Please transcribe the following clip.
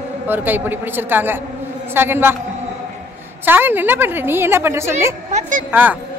ஒரு கைப்பிடி பிடிச்சிருக்காங்க. சாகன் வா. சாகன் என்ன பண்ற? நீ என்ன பண்ற சொல்லு. ஆ.